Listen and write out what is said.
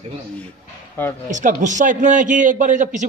इसका गुस्सा इतना है कि एक बार ये जब किसी।